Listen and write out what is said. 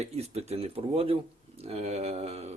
Іспити не проводив.